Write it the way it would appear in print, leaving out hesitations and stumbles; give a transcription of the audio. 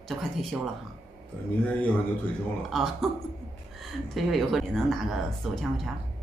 这快退休了哈。对，明年1月份就退休了。啊，退休以后也能拿个四五千块钱。